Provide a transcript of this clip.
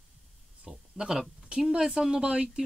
そう。だから、金梅さんの場合っていう